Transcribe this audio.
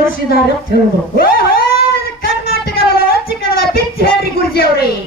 ತೋರಿಸಿದ್ದಾರೆ ಅಂತ ಹೇಳಿದ್ರು. ಓಹೋ, ಕರ್ನಾಟಕದ ಚಿಕ್ಕದ ಬಿಚ್ಚಿ ಹೇಳ್ರಿ ಗುರುಜಿ ಅವ್ರಿ.